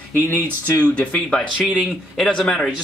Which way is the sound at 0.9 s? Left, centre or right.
Centre.